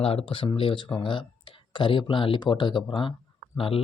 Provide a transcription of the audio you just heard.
அடுப்பை சிம்லேயே வச்சுக்கோங்க. கறிவேப்பிலாம் அள்ளி போட்டதுக்கப்புறம் நல்லா.